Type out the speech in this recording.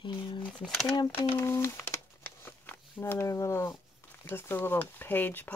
And some stamping. Another little, just a little page.